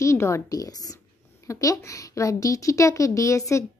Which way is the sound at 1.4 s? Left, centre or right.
Left.